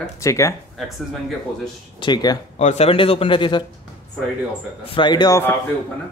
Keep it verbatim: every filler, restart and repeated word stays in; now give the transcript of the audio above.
ठीक है, axis bank के अपोजिट। ठीक है। और seven days open रहती है sir? Friday off रहता है। Friday off, half day open है।